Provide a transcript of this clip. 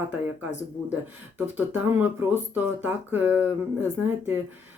Якась буде. Тобто там просто так, знаєте,